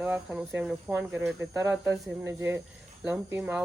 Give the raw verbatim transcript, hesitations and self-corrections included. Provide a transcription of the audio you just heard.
દવાખાનું છે, એમને ફોન કર્યો એટલે તરત જ એમને જે લંપીમાં.